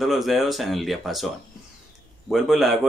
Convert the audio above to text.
Los dedos en el diapasón. Vuelvo y la hago.